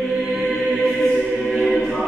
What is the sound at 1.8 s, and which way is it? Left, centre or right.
A capella, centre.